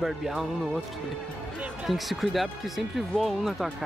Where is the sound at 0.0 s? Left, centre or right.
Centre.